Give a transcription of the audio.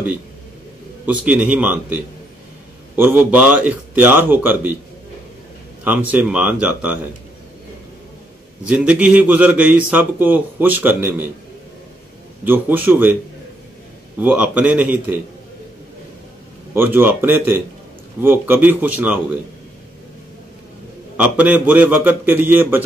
भी उसकी नहीं मानते और वो बा इख्तियार होकर भी हमसे मान जाता है। जिंदगी ही गुजर गई सबको खुश करने में, जो खुश हुए वो अपने नहीं थे और जो अपने थे वो कभी खुश ना हुए। अपने बुरे वक्त के लिए।